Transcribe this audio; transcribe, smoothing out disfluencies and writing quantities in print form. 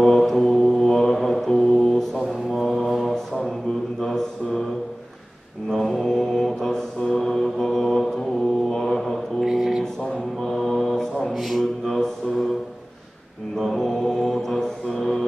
භගවතු අරහතෝ සම්මා සම්බුද්දස්ස. නමෝ තස්ස භගවතු අරහතෝ සම්මා සම්බුද්දස්ස. නමෝ තස්ස.